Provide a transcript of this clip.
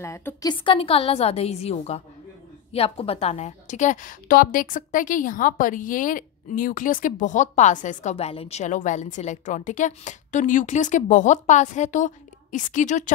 है, तो किसका निकालना ज़्यादा इजी होगा ये आपको बताना है, ठीक है। तो आप देख सकते हैं कि यहाँ पर ये न्यूक्लियस के बहुत पास है इसका वैलेंस शेल और वैलेंस इलेक्ट्रॉन, ठीक है। तो न्यूक्लियस के बहुत पास है तो इसकी जो